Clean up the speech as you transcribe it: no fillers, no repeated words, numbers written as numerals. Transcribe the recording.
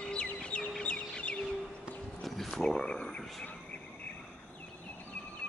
24 hours.